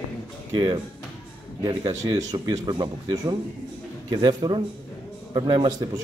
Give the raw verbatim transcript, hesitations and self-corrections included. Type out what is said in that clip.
και διαδικασίες τις οποίες πρέπει να αποκτήσουν. Και δεύτερον, πρέπει να είμαστε.